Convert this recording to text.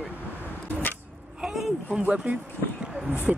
Hey, on me voit plus. C'est